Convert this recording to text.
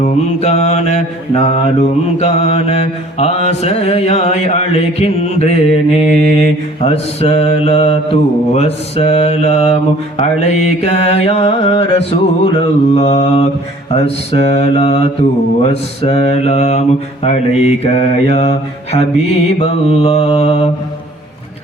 காண நாளும் காண ஆசையாய் அழைக்கின்றேனே. அஸ்ஸலாத்து வஸ்ஸலாமு அலைக யா ரசூலல்லாஹ். அஸ்ஸலாத்து வஸ்ஸலாமு அலைக யா ஹபீபல்லாஹ்.